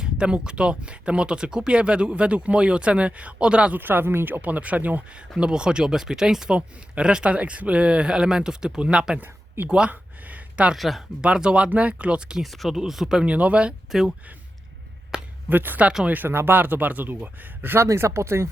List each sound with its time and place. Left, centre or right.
0.0 s speech: centre
3.8 s speech: right
4.4 s speech: right
5.4 s speech: centre
9.1 s speech: right
9.6 s speech: centre
9.9 s a sound: right
10.8 s speech: centre
11.2 s speech: centre
12.4 s speech: centre
13.2 s speech: right
15.1 s a sound: centre
15.4 s speech: right
17.8 s speech: right